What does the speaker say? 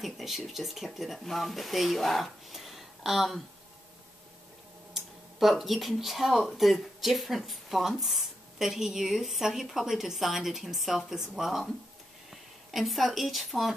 Think they should have just kept it at mum, but there you are. But you can tell the different fonts that he used, so he probably designed it himself as well. And so each font